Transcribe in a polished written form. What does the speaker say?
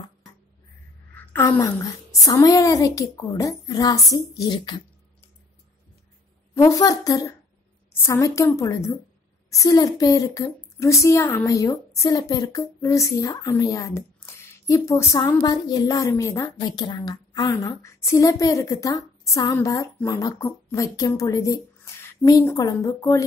ஆமாங்க, சமையலறைக்கு கூட ராசி இருக்கு. ஒவ்வொருத்தர் சமைக்கும் பொழுதும் சிலர் பேருக்கு ருசியாக அமையும், சில பேருக்கு ருசியாக அமையாது. இப்போ சாம்பார் எல்லாருமே தான் வைக்கிறாங்க. ஆனால் சில பேருக்கு தான் சாம்பார் மணக்கும் வைக்கும் பொழுதே. மீன் குழம்பு, கோழி.